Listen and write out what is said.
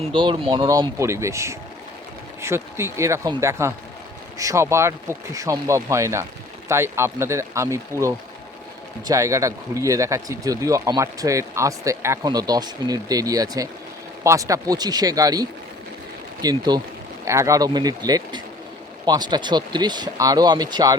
সুন্দর মনোরম পরিবেশ, সত্যি এরকম দেখা সবার পক্ষে সম্ভব হয় না। তাই আপনাদের আমি পুরো জায়গাটা ঘুরিয়ে দেখাচ্ছি। যদিও আমার ট্রেন আসতে এখনও 10 মিনিট দেরি আছে। 5টা 25-এ গাড়ি, কিন্তু 11 মিনিট লেট। 5টা 36, আরও আমি 4